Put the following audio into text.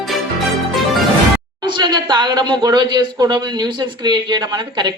అనవసరంగా తాగడము, గొడవ చేసుకోవడం, న్యూసెన్స్ క్రియేట్ చేయడం అనేది కరెక్ట్.